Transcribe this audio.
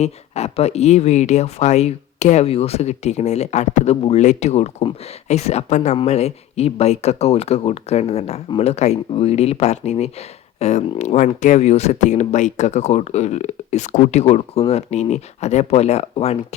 അപ്പോൾ ഈ video 5K views കിട്ടിയിരിക്കണേൽ അടുത്തത് ബുള്ളറ്റ് കൊടുക്കും ഗൈസ്. അപ്പം നമ്മൾ ഈ ബൈക്കൊക്കെ ഓൽക്ക് കൊടുക്കുകയാണെന്നുണ്ടാ. നമ്മൾ കഴിഞ്ഞ വീഡിയോയിൽ പറഞ്ഞിന് 1K views എത്തിക്കണ് ബൈക്കൊക്കെ സ്കൂട്ടി കൊടുക്കുമെന്ന് പറഞ്ഞിന്. അതേപോലെ 1K.